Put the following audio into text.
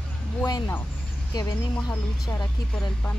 Bueno, que venimos a luchar aquí por el pan.